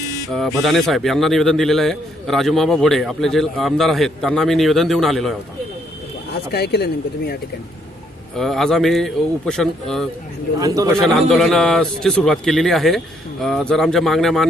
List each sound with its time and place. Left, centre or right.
0.3 s a man's voice: centre
6.5 s speech: left
8.4 s a man's voice: centre
10.6 s a man's voice: centre
11.3 s a man's voice: centre